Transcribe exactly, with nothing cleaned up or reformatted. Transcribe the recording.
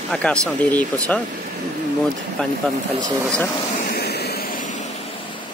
आकाश अँधेरिएको छ, बुँद पानी पर्न थालिसकेको छ।